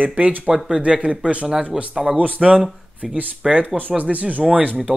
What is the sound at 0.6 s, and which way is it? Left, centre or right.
Speech, right.